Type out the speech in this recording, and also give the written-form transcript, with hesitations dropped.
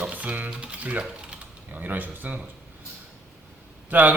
역순 출력 이런 식으로 쓰는 거죠. 자.